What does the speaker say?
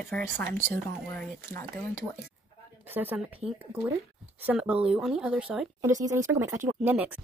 For a slime, so don't worry, it's not going to waste. So some pink glitter, some blue on the other side, and just use any sprinkle mix that you want. Nemix.